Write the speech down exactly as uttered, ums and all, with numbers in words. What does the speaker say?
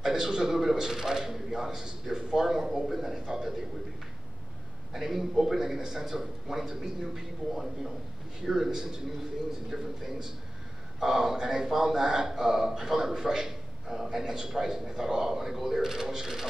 And this was a little bit of a surprise for me, to be honest, is they're far more open than I thought that they would be. And I mean open like in the sense of wanting to meet new people and, you know, hear and listen to new things and different things. Um, and I found that, uh, I found that refreshing uh, and, and surprising. I thought, oh, I'm gonna go there and everyone's just gonna come.